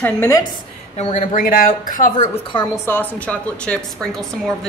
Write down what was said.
10 minutes, then we're gonna bring it out, cover it with caramel sauce and chocolate chips, sprinkle some more of the